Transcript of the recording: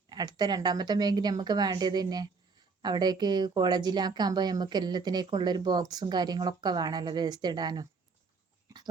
അടുത്ത രണ്ടാമത്തെ ബാങ്കിൽ നമുക്ക് വേണ്ടത് തന്നെ അവിടേക്ക് കോളേജിലൊക്കെ ആകുമ്പോൾ നമുക്ക് എല്ലാത്തിനേക്കും ഉള്ളൊരു ബോക്സും കാര്യങ്ങളൊക്കെ വേണമല്ലോ വേസ്റ്റ് ഇടാനും.